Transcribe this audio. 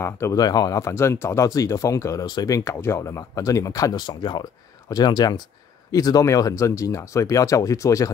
对不对哈？然后反正找到自己的风格了，随便搞就好了嘛，反正你们看得爽就好了。我就像这样子，一直都没有很正经啊，所以不要叫我去做一些很。